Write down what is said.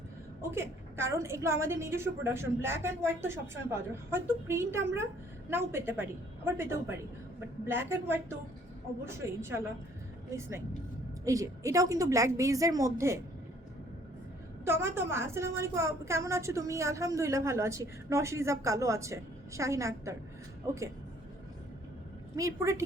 ওকে, কারণ এগুলো আমাদের নিজস্ব production. Black and white তো সবসময় পাওয়া যাবে, হয়তো প্রিন্ট আমরা নাও পেতে পারি, আবার পেতেও পারি, but black and white তো অবশ্যই ইনশাল্লাহ মিস নাই। এই যে এটাও কিন্তু ব্ল্যাক বেজের মধ্যে। তমা তমা, আসসালামু আলাইকুম, কেমন আছো তুমি? আলহামদুলিল্লাহ ভালো আছি। নওশি রিজার্ভ কালো আছে, শাহিন আক্তার, ওকে। মিরপুরের।